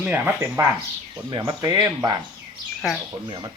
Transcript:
เนื้อมาเต็มบ้านขนเนื้อมาเต็มบ้าน ค่ะ เอาขนเนื้อมา